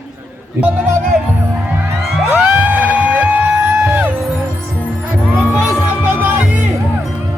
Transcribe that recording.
Tubangan! Propose ang babae!